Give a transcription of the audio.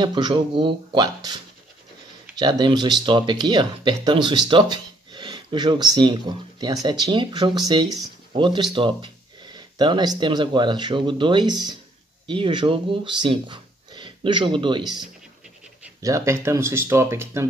Pro jogo 4. Já demos o stop aqui, ó. Apertamos o stop. O jogo 5 tem a setinha e pro jogo 6, outro stop. Então nós temos agora o jogo 2 e o jogo 5. No jogo 2, já apertamos o stop aqui também.